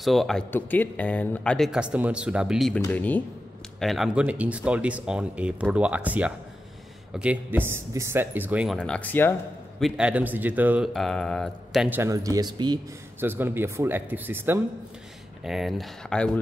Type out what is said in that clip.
So I took it and other customer sudah beli benda ni, and I'm going to install this on a Perodua Axia. Okay, this set is going on an Axia with Adams Digital 10 channel DSP. So it's going to be a full active system, and I will